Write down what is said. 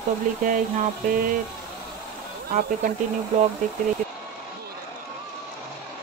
Public है यहाँ पे। आप कंटिन्यू ब्लॉग देखते रहिए।